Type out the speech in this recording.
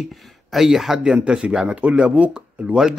اي حد ينتسب، يعني تقول لابوك الوالدة.